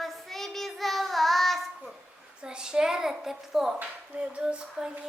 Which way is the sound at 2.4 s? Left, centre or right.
Centre.